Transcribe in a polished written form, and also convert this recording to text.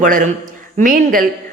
வளரும் மீன்கள்.